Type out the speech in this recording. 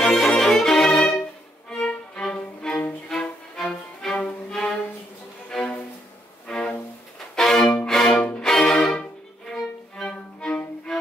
(no speech)